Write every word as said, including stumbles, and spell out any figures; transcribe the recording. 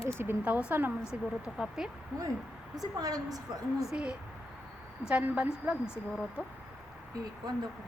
Eh, seven thousand naman siguro to kapit. Uy, kasi pangalan mo sa ano? Si John Vance Vlog na siguro to. Eh, kuan daw ko.